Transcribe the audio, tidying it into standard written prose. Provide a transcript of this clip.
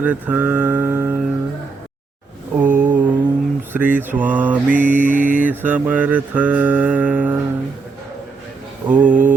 Om Shri Swami Samarth. Om.